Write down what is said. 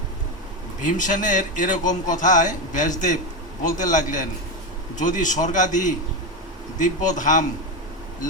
ভীমসেনের এরকম কথায় ব্যাসদেব বলতে লাগলেন, যদি স্বর্গাদি দিব্যধাম।